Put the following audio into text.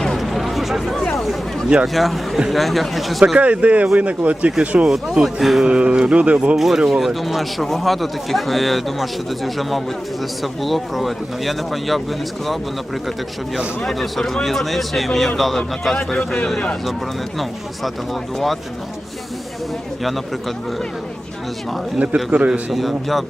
Як? Я хочу сказати. Така ідея виникла тільки що от тут люди обговорювали. Я думаю, що багато таких, я думаю, що тоді вже, мабуть, це все було проведено. Я би не сказав би, наприклад, якщо б я знаходився в в'язниці і мені б дали б наказ заборонити, ну, перестати голодувати, ну, я, наприклад, би не знаю. Не підкорився, ну. Я б